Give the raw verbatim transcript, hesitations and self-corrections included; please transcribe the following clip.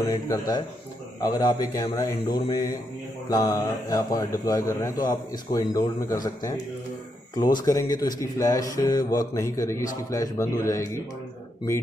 Donate करता है। अगर आप ये कैमरा इंडोर में आप डिप्लॉय कर रहे हैं तो आप इसको इंडोर में कर सकते हैं। क्लोज़ करेंगे तो इसकी फ्लैश वर्क नहीं करेगी, इसकी फ्लैश बंद हो जाएगी।